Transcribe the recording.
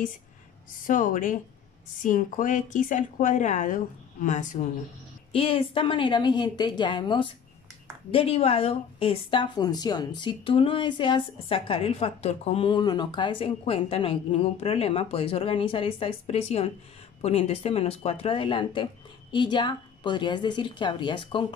Sobre 5x al cuadrado más 1. Y de esta manera, mi gente, ya hemos derivado esta función. Si tú no deseas sacar el factor común o no caes en cuenta, no hay ningún problema, puedes organizar esta expresión poniendo este menos 4 adelante y ya podrías decir que habrías concluido.